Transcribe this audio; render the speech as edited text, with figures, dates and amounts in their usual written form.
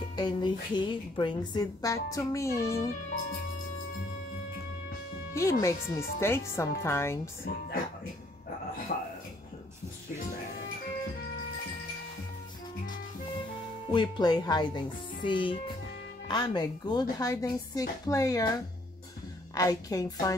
and he brings it back to me. He makes mistakes sometimes. Excuse me. We play hide and seek. I'm a good hide and seek player. I can find